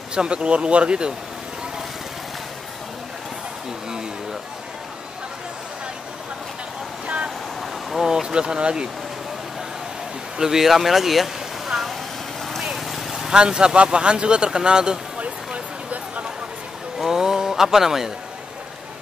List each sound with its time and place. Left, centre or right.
0.1 s speech: right
8.0 s speech: centre
10.3 s speech: centre
12.6 s vehicle: centre
13.3 s a sound: right
17.0 s a sound: centre